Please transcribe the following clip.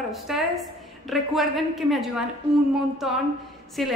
Para ustedes. Recuerden que me ayudan un montón si le